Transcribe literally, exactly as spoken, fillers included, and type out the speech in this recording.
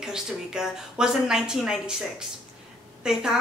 Costa Rica was in nineteen ninety-six. They found